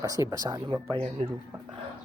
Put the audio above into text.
Kasi basa naman pa yung lupa.